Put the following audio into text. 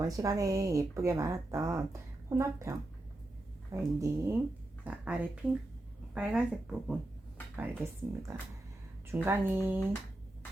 이번 시간에 예쁘게 말았던 혼합형 바인딩, 자, 아래 핑 빨간색 부분 말겠습니다. 중간이.